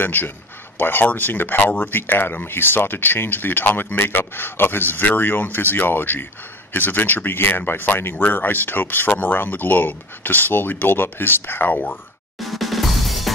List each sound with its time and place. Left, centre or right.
0.0 s speech: left
12.4 s music: centre